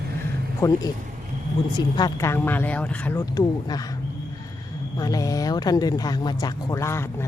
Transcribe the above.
พลเอก บุญสินพาดกลางมาแล้วนะคะรถตู้นะคะ มาแล้วท่านเดินทางมาจากโคราชนะ